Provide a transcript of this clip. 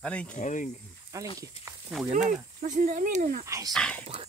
Alengki. Alengki. Alengki. Bagian mana? Mas ndak milu, nak.